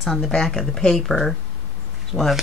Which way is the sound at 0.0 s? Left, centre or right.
Centre.